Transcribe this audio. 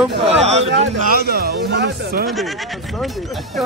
Caralho, do nada, o mano Sunday. Sunday.